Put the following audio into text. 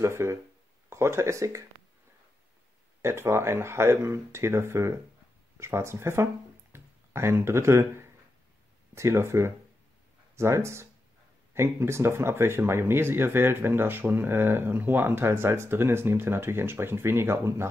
Löffel Kräuteressig, etwa einen halben Teelöffel schwarzen Pfeffer, ein Drittel Teelöffel Salz. Hängt ein bisschen davon ab, welche Mayonnaise ihr wählt. Wenn da schon ein hoher Anteil Salz drin ist, nehmt ihr natürlich entsprechend weniger und nach